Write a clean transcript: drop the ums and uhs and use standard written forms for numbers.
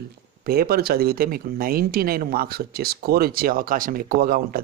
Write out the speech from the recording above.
Paper చదివితే మీకు 99 marks వచ్చే స్కోర్ వచ్చే అవకాశం ఎక్కువగా ఉంటుంది.